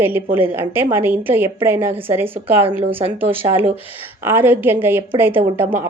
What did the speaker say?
వెళ్ళిపోలేదు. అంటే మన ఇంట్లో ఎప్పుడైనా సరే సుఖాలు, సంతోషాలు, ఆరోగ్యంగా ఎప్పుడైతే ఉంటామో.